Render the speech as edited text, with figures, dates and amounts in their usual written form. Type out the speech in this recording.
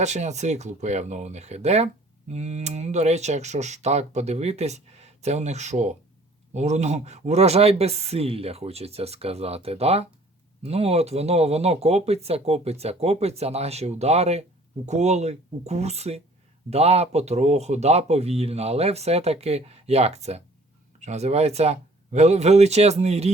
Завершення циклу, певно, у них іде. До речі, якщо ж так подивитись, це у них що? Ну, урожай безсилля, хочеться сказати, да? Ну, от воно копиться, копиться, копиться, наші удари, уколи, укуси, да, потроху, да, повільно, але все-таки, як це? Що називається, величезний.